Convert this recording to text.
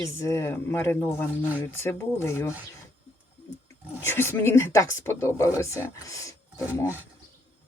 З маринованою цибулею. Щось мені не так сподобалося. Тому.